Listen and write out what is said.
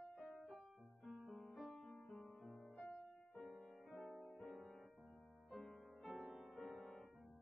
(no speech)